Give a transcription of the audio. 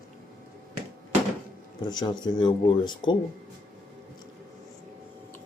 Перчатки не обов'язково.